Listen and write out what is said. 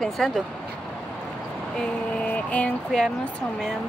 Pensando? En cuidar nuestro medio.